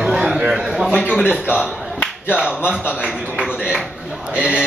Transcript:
もう一曲ですか。じゃあマスターがいるところで。